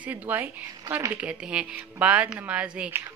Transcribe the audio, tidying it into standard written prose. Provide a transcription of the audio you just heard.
दुआए कर्ब कहते हैं। बाद नमाज़।